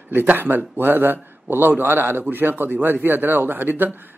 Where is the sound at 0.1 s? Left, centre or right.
Right.